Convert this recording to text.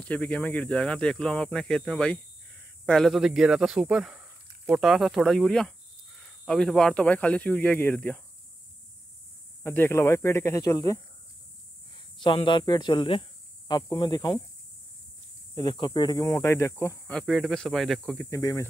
नीचे भी में गिर जाएगा। देख लो हम अपने खेत में भाई, पहले तो दिख गया था सुपर पोटास और थोड़ा यूरिया, अब इस बार तो भाई खाली यूरिया गिर दिया। देख लो भाई पेड़ कैसे चल रहे, शानदार पेड़ चल रहे। आपको मैं दिखाऊं, ये देखो पेड़ की मोटाई देखो और पेड़ पे सफाई देखो कितनी बेमिसाल।